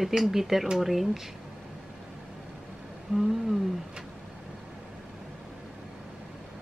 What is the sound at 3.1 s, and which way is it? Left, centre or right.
Speech, centre.